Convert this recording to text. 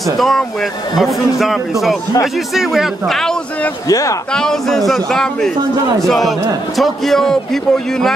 Storm with are fruit zombies. So as you see, we have thousands, thousands of zombies. So Tokyo people unite.